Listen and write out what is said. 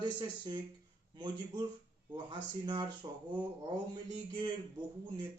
বাংলাদেশের শেখ মুজিবুর ও হাসিনার সহ আওয়ামী লীগের বহু নেতা।